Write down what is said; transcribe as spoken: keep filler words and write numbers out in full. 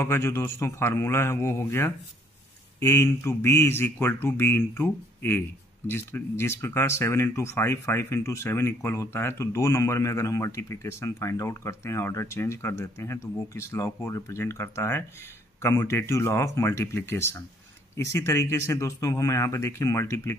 का जो दोस्तों फार्मूला है वो हो गया a into b is equal to b into a। जिस जिस प्रकार seven into five, five into seven equal होता है, तो दो नंबर में अगर हम multiplication find out करते हैं, ऑर्डर चेंज कर देते हैं, तो वो किस लॉ को रिप्रेजेंट करता है, commutative law of multiplication. इसी तरीके से दोस्तों हम यहाँ पे देखिए मल्टीप्लिकेशन।